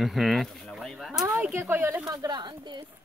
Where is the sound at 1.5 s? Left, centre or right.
Right.